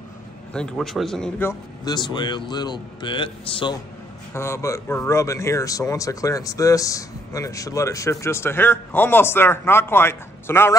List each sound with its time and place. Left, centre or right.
0.5 s speech: centre